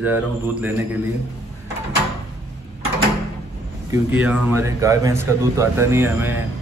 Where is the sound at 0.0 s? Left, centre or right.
Centre.